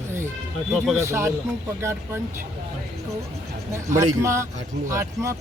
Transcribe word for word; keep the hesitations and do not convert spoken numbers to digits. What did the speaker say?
બીજું સાતમું પગાર પંચ તો ને મળી ગયું. આઠમા આઠમું. આઠમા.